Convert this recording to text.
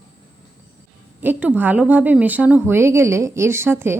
একটু ভালোভাবে মেশানো হয়ে গেলে এর সাথে।